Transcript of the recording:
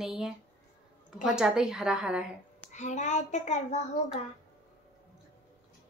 नहीं है, बहुत ज़्यादा ही हरा हरा है। हरा है तो कड़वा होगा।